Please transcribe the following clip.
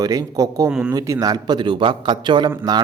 വരെയും, കൊക്കോ 340 രൂപ, കച്ചോലം.